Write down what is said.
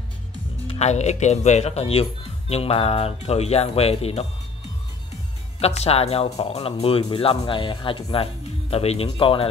2X thì em về rất là nhiều, nhưng mà thời gian về thì nó cách xa nhau khoảng là 10, 15 ngày, 20 ngày. Tại vì những con này.